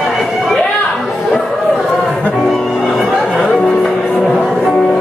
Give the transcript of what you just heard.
Yeah!